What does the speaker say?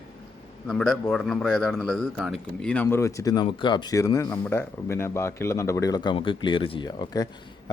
നമ്മുടെ border number ഏതാണെന്നുള്ളത് കാണിക്കും. ഈ നമ്പർ വെച്ചിട്ട് നമുക്ക് അബ്ഷീറിന്ന് നമ്മുടെ പിന്നെ ബാക്കിയുള്ള നടപടികളൊക്കെ നമുക്ക് ക്ലിയർ ചെയ്യാം. ഓക്കെ.